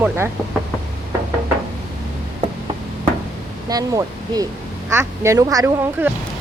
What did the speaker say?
หมดนะ แน่นหมดพี่ อ่ะ เดี๋ยวหนูพาดูห้องเครื่อง